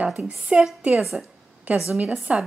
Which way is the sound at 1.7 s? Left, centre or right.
Right.